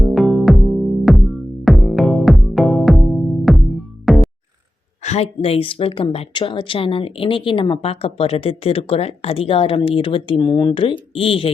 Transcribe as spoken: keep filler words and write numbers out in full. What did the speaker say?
Hi guys, welcome back to our channel. இன்றைக்கி நம்ம பார்க்க போகிறது திருக்குறள் அதிகாரம் இருபத்தி மூன்று, ஈகை.